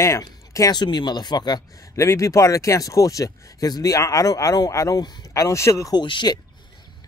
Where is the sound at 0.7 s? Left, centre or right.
Left.